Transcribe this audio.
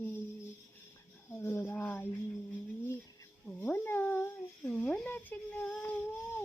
ರಾಯಿ ಓನ ಓನ ಚಿನ್ನ.